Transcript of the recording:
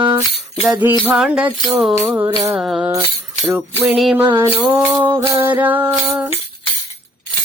ದಧಿಭಾಂಡ ಚೋರ ರುಕ್ಮಿಣಿ ಮನೋಹರ.